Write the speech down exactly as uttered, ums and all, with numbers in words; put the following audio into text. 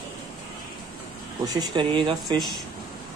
कोशिश करिएगा फिश।